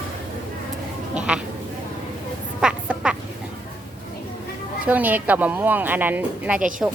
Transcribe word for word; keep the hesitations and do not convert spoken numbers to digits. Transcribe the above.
นี่ค่ะ สปะสปะ ช่วงนี้กับมะม่วงอันนั้นน่าจะโชค